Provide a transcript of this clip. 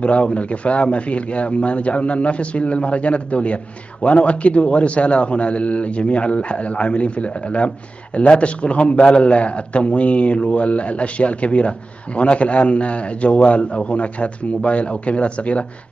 ومن الكفاءة ما فيه ما نجعلنا ننافس في المهرجانات الدولية. وأنا أؤكد ورسالة هنا للجميع العاملين في الإعلام، لا تشغلهم بال التمويل والأشياء الكبيرة. هناك الآن جوال أو هناك هاتف موبايل أو كاميرات صغيرة.